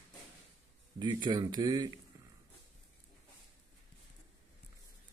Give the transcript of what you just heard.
Du quinté.